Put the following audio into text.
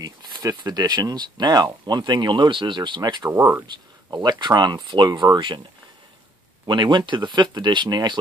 Fifth editions. Now, one thing you'll notice is there's some extra words. Electron flow version. When they went to the fifth edition, they actually